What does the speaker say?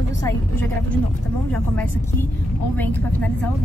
Eu saio, eu já gravo de novo, tá bom? Já começa aqui ou vem aqui pra finalizar o vídeo.